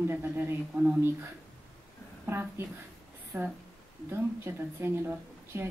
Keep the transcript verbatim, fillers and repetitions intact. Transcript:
De vedere economic. Practic, să dăm cetățenilor ceea